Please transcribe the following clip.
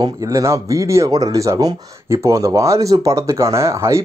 இல்லைன்னா வீடியோ கூட ரிலீஸ் ஆகும். இப்போ அந்த வாரிசு படத்துக்கான ஹை